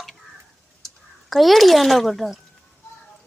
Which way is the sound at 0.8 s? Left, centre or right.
Centre.